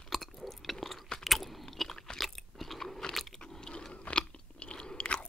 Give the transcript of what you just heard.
(no speech)